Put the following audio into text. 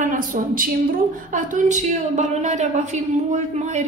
Anason cimbru, atunci balonarea va fi mult mai